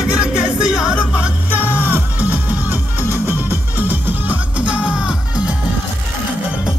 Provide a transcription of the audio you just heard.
KCR Pakka.